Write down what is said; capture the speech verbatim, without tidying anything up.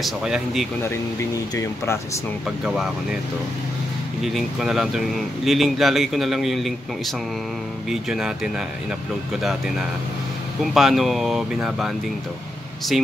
So kaya hindi ko na rin binidyo yung process ng paggawa ko nito. Ililink ko na lang itong, ililink, lalagay ko na lang yung link ng isang video natin na in-upload ko dati na kung paano binabanding to. Same.